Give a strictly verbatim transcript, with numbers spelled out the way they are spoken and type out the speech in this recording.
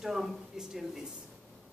Term is still this.